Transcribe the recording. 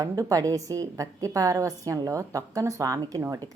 పండు పడేసి భక్తి పారవస్యంలో తొక్కను స్వామికి నోటికి.